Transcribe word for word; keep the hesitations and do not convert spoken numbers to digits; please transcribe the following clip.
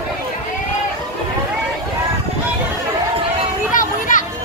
Bu Ida, Bu Ida.